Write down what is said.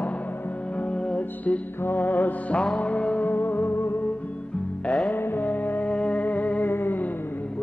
Watched it cause sorrow and anguish.